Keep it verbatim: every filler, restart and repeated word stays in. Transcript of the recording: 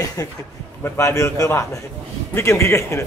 Một vài đường cơ bản này. Mới kiếm cái gậy nữa.